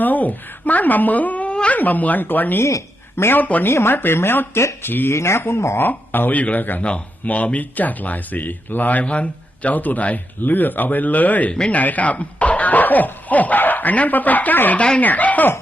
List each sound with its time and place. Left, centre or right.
0.0 s speech: left
2.6 s speech: left
3.2 s speech: left
3.7 s speech: left
5.1 s speech: left
14.8 s speech: left